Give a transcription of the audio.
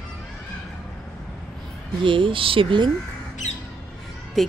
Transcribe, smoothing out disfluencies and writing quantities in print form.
ये शिवलिंग।